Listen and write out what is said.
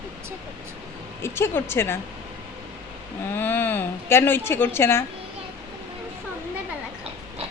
ইচ্ছে করছে। ইচ্ছে করছে না? কেন ইচ্ছে করছে না? সন্ধ্যাবেলা খাবো।